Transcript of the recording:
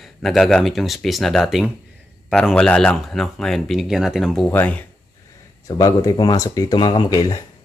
Nagagamit yung space na dating parang wala lang, no? Ngayon, binigyan natin ng buhay. So bago tayo pumasok dito mga kamukil,